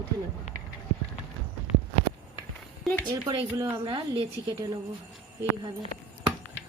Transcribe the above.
নেব। এরপর এগুলো আমরা লেচি কেটে নেব এইভাবে।